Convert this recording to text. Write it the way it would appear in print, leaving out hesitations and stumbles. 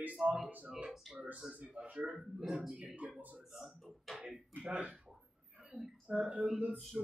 Talk, so for Thursday lecture, we can get most of it done. And you can always record it. Let's.